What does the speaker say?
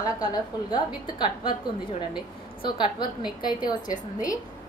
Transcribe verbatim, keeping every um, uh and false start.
చాలా కలర్ఫుల్ గా with cut work ఉంది చూడండి. So cut work neck అయితే వచ్చేసింది.